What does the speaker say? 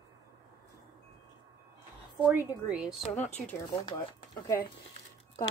40 degrees, so not too terrible, but okay.